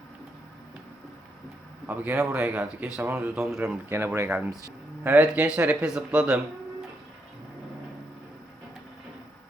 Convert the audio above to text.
Abi gene buraya geldik. Gençler, ben orada donduruyorum gene buraya geldiğimiz için. Evet gençler, epey zıpladım.